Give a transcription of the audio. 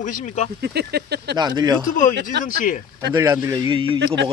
계십니까? 나 안 들려. 유튜버 유진성 씨. 안 들려, 안 들려. 이거 먹어.